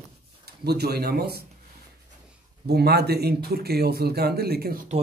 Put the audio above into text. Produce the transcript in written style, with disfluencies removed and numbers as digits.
Bu joynamoz. Bu Made in Turkiya yozilgandi, lekin Xitoy.